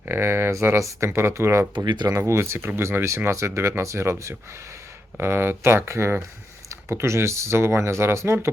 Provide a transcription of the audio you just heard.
Зараз температура повітря на вулиці приблизно 18-19 градусів. Так, потужність заливання зараз 0.